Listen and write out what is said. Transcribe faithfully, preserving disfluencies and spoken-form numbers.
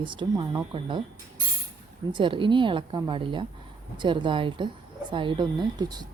ടേസ്റ്റും മണമൊക്കെ ഉണ്ടാവും. ഇനി ചെറു ഇനി ഇളക്കാൻ പാടില്ല. ചെറുതായിട്ട് സൈഡൊന്ന്.